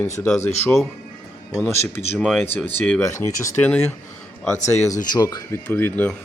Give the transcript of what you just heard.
Він сюди зайшов, воно ще піджимається оцією верхньою частиною, а цей язичок, відповідно,